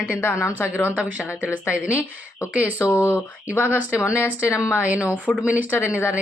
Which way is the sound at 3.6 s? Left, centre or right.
Right.